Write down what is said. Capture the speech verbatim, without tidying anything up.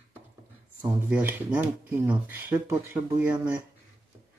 Są dwie siódemki, no trzy potrzebujemy.